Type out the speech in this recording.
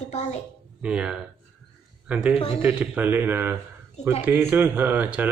Dibalik. Iya. Nanti itu dibalik. Nah, putih itu jalan.